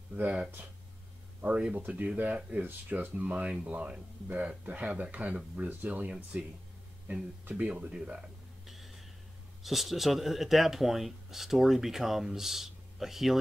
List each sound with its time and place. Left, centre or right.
0.1 s speech: right
1.8 s speech: right
3.3 s speech: centre
8.6 s a sound: centre
9.6 s speech: centre